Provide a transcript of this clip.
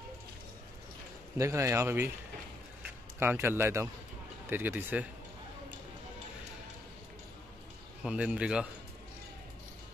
देख रहे हैं यहाँ पे भी काम चल रहा है एकदम तेज गति से मंदिर का।